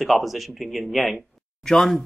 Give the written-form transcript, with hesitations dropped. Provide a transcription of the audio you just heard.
Opposition between yin and yang. John.